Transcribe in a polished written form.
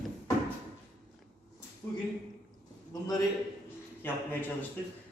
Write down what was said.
Bugün bunları yapmaya çalıştık.